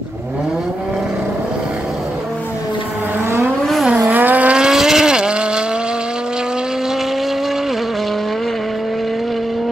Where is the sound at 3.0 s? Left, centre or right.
Right.